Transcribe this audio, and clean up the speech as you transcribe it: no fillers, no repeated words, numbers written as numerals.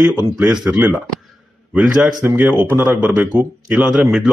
ಒಂದು ಪ್ಲೇಸ್ ಇರಲಿಲ್ಲ. Will Jacks ನಿಮಗೆ ಓಪನರ್ ಆಗಿ ಬರಬೇಕು, ಇಲ್ಲಾಂದ್ರೆ ಮಿಡ್ಲ್.